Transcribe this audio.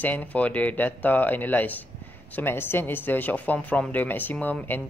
For the data analyzed. So MaxEnt is the short form from the maximum and